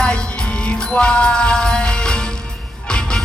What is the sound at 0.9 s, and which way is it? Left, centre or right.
Music, centre.